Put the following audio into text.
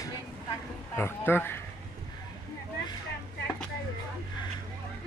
Prachtig.